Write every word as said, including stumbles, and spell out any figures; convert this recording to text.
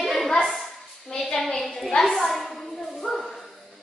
बस मेरी टर्न मेरी टर्न बस।